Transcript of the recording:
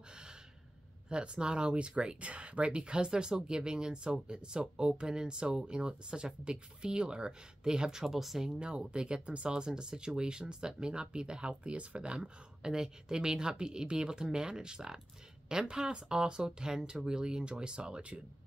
That's not always great, right? Because they're so giving and so open and so, you know, such a big feeler, they have trouble saying no. They get themselves into situations that may not be the healthiest for them, and they may not be able to manage that. Empaths also tend to really enjoy solitude.